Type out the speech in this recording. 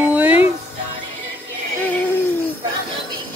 Uy.